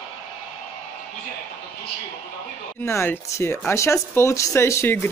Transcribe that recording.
Пенальти. А сейчас полчаса еще игры.